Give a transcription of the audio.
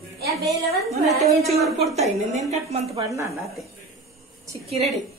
ಮತ್ತೆ ಒಂಚೂರು ಕೊಡ್ತಾ ಇನ್ನೇನು ಕಟ್ ಮಂತ್ ಪಾಡ್ನ ಆತೆ ಚಿಕ್ಕಿ ರೆಡಿ.